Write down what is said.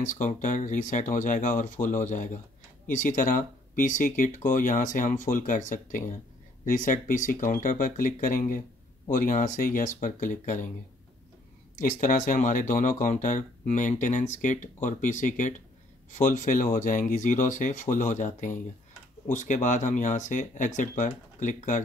Counter reset हो जाएगा और फुल हो जाएगा। इसी तरह पीसी किट को यहाँ से हम फुल कर सकते हैं। Reset PC counter पर क्लिक करेंगे और यहाँ से येस पर क्लिक करेंगे। इस तरह से हमारे दोनों counter maintenance kit और PC kit full fill हो जाएंगी, ज़ीरो से फुल हो जाते हैं ये। उसके बाद हम यहाँ से एग्ज़िट पर क्लिक कर।